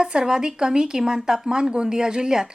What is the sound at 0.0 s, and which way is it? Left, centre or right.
Speech, centre.